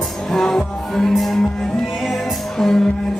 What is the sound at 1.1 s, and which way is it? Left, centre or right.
Music, centre.